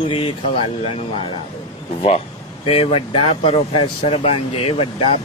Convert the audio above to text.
کھوالن والا ہووے۔ واہ۔ تے وڈا پروفیسر بن جے، وڈا۔